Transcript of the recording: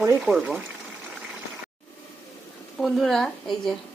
করেই করব। বন্ধুরা, এই যে।